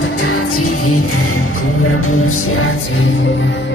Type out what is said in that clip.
Tācītīte, kura būs jādzīvo.